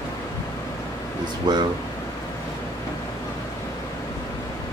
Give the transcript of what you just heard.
As well.